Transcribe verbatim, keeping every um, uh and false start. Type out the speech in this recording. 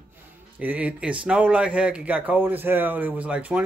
It, it, it snowed like heck. It got cold as hell. It was like twenty.